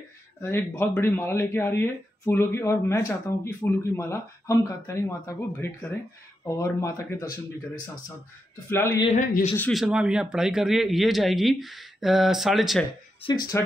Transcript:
एक बहुत बड़ी माला लेके आ रही है फूलों की, और मैं चाहता हूँ कि फूलों की माला हम कात्यायनी माता को भेंट करें और माता के दर्शन भी करें साथ साथ। तो फिलहाल ये है, यशस्वी शर्मा भी यहाँ पढ़ाई कर रही है। ये जाएगी 6:30, 6:30।